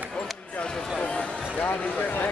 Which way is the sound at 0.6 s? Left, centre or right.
Centre.